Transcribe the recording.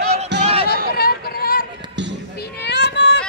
Corredor, corredor, corredor. Cineamos.